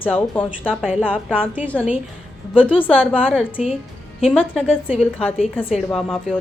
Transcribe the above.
ઇજાઓ પહોંચતા પહેલા પ્રાંતિજ અને વધુ સારવાર અર્થે હિંમતનગર સિવિલ ખાતે ખસેડવામાં આવ્યો.